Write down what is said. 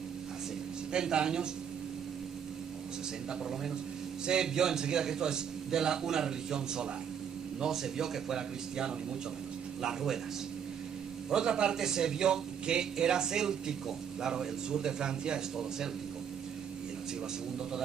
Hace 70 años, o 60 por lo menos, se vio enseguida que esto es de una religión solar. No se vio que fuera cristiano, ni mucho menos. Las ruedas. Por otra parte, se vio que era céltico. Claro, el sur de Francia es todo céltico. Y en el siglo II todavía.